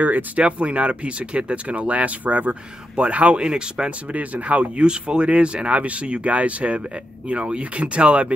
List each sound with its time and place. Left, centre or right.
0.0 s speech: right
4.1 s speech: right